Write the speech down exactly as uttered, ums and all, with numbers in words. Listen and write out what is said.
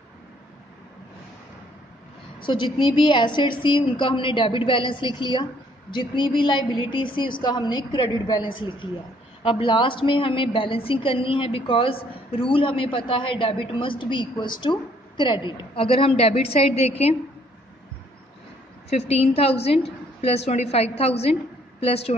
सो, जितनी भी एसेट्स थी उनका हमने डेबिट बैलेंस लिख लिया, जितनी भी लाइबिलिटीज थी उसका हमने क्रेडिट बैलेंस लिख लिया। अब लास्ट में हमें बैलेंसिंग करनी है because rule हमें पता है debit must be equals to credit. अगर हम डेबिट साइड देखें, fifteen thousand plus twenty five thousand plus.